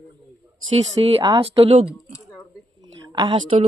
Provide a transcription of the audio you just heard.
Sisi, ahas tulog. Ahas tulog.